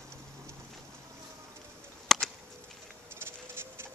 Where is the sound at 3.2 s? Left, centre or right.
Right.